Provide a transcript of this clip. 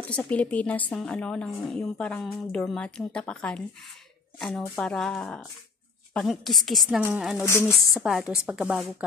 Ito sa Pilipinas ng ano, ng yung parang doormat, yung tapakan, ano, para pangkiskis ng ano, dumi sa sapatos pagkabago ka.